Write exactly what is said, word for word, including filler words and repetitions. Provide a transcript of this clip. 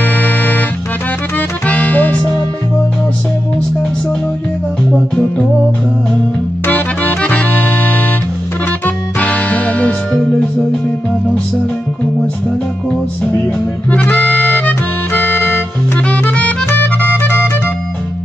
Los amigos no se buscan, solo llegan cuando toca. A los que les doy mi mano saben cómo está la cosa. B M M.